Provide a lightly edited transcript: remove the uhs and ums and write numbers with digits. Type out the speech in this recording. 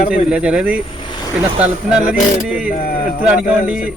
ചെയ്തില്ല. ചിലത് പിന്നെ സ്ഥലത്തിന് നല്ല രീതിയിൽ എടുത്ത് കാണിക്കാൻ വേണ്ടി.